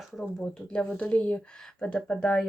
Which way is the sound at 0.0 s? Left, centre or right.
Centre.